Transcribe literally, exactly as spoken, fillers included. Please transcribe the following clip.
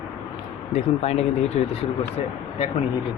দেখুন পানিটা কিন্তু হিট হতে শুরু করছে, এখনই হিট।